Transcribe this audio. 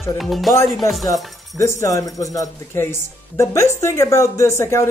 In Mumbai we messed up. This time it was not the case. The best thing about this account